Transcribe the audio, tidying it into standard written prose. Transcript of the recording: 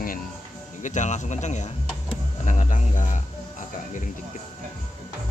Ini jangan langsung kenceng ya, kadang-kadang nggak, agak miring dikit.